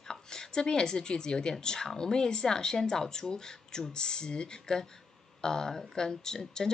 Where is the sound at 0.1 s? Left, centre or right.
Left.